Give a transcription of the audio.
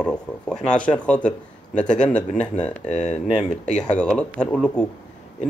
أخرى. فإحنا عشان خاطر نتجنب ان إحنا نعمل اي حاجة غلط هنقول لكم.